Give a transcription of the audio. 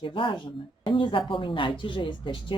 Ważne. Nie zapominajcie, że jesteście